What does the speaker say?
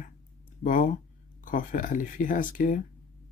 با کاف الفی هست که.